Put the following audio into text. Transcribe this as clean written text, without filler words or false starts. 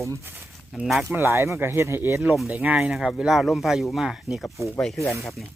น้ำหนักมันหลายมันก็เฮ็ดให้เอ็นล่มได้ง่ายนะครับ เวลาลมพายุมานี่ก็ปลูกไว้คือกันครับนี่